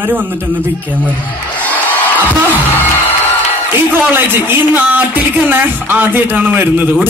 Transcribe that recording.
വന്നിട്ട് എന്നെ പിക്ക് ചെയ്യാൻ വരും. അപ്പൊ ഈ കോളേജ് ഈ നാട്ടിലേക്ക് തന്നെ ആദ്യമായിട്ടാണ് വരുന്നത്. ഒരു